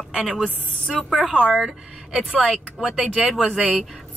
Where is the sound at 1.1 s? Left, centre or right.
Centre.